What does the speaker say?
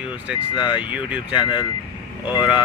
Taxila YouTube channel. और।